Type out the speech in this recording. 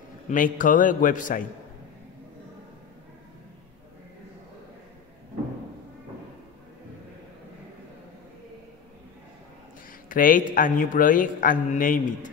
MakeCode website. Create a new project and name it.